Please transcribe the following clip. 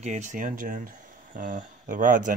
Gauge the engine. The rods.